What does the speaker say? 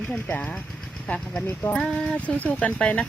เพื่อนจ๋าค่ะ วันนี้ก็สู้ๆกันไปนะ